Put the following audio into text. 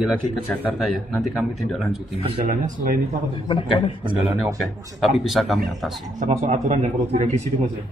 Lagi ke Jakarta ya, nanti kami tindak lanjuti, Mas. Kendalanya selain itu apa, Mas? Oke, kendalanya oke, tapi bisa kami atasi. Termasuk aturan yang perlu direvisi itu, Mas, ya?